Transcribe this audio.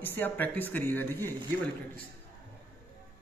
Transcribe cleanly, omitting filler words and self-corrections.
इससे आप प्रैक्टिस करिएगा। देखिए ये वाली प्रैक्टिस।